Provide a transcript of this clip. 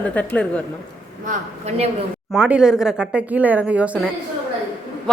அந்த தட்டில் இருக்கு வருமா. மாடியில் இருக்கிற கட்டை கீழே இறங்க யோசனை.